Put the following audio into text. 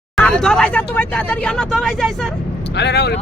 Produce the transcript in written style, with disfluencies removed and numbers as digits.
આમ ધોવાઈ જતું હોય તો દરિયો ન ધોવાઈ જાય સર. અરે રાહુલ.